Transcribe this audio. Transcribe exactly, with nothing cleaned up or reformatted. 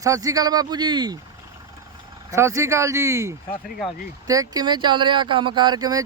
ست شری اکال باپو جی۔ ست شری اکال جی۔ ست سری اکال جی۔ تے کیویں چل رہیا کم کار، کیویں؟